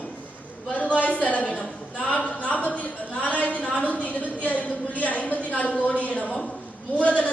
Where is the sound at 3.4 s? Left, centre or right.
Left.